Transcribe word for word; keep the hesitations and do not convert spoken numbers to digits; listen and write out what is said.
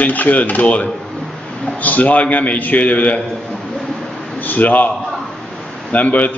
缺很多嘞，十号应该没缺，对不对？十号，Number。